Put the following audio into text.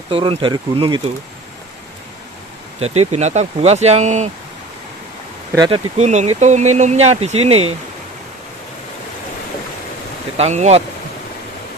Turun dari gunung itu. Jadi binatang buas yang berada di gunung itu minumnya di sini. Kita nguot.